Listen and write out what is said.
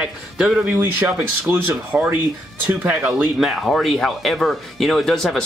WWE Shop exclusive Hardy 2-pack Elite Matt Hardy. However, you know, it does have a